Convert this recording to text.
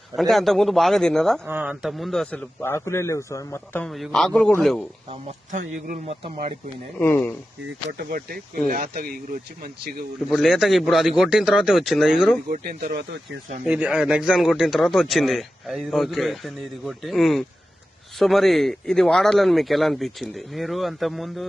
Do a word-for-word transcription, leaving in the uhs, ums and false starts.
అంటే అంతకుముందు బాగా తిన్నదా? ఆ, అంత ముందు అసలు ఆకులే లేవు స్వామి, మొత్తం ఎగురు ఆకులు కూడా లేవు. ఆ, మొత్తం ఎగురులు మొత్తం మాడిపోయినాయి. ఉమ్. ఇది కొట్టబట్టి లేతగా ఎగురు వచ్చి మంచిగా ఉంది. ఇప్పుడు లేతగా ఇప్పుడు అది కొట్టిన తర్వాతే వచ్చిందా ఇగురు? ఇది కొట్టిన తర్వాత వచ్చింది స్వామి. ఇది నెక్సాన్ కొట్టిన తర్వాత వచ్చింది. ఐదు రోజులు అవుతుంది ఇది కొట్టి. ఉమ్. సో మరి ఇది వాడాలని మీకు ఎలా అనిపించింది? మీరు అంత ముందు.